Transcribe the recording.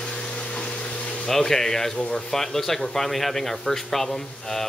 Okay, guys, well, looks like we're finally having our first problem.